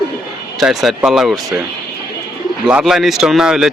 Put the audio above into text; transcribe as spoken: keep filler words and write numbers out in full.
চার সাইড পাল্লা করছে। Blood line strong না হলে।